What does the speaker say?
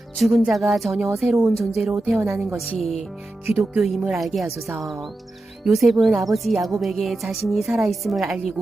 죽은 자가 전혀 새로운 존재로 태어나는 것이 기독교임을 알게 하소서. 요셉은 아버지 야곱에게 자신이 살아있음을 알리고.